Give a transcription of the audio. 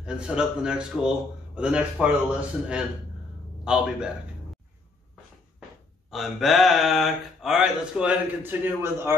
and set up the next goal or the next part of the lesson, and I'll be back. I'm back. All right, let's go ahead and continue with our